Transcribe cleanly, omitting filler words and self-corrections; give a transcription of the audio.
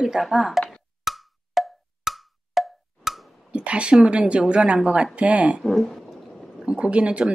끓이다가 다시물은 이제 우러난 것 같아. 응. 그럼 고기는 좀.